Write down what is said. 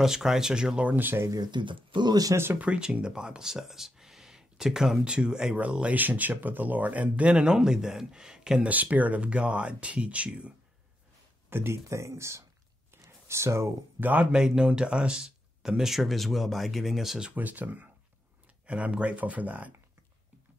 Trust Christ as your Lord and Savior through the foolishness of preaching, the Bible says, to come to a relationship with the Lord. And then and only then can the Spirit of God teach you the deep things. So God made known to us the mystery of his will by giving us his wisdom. And I'm grateful for that.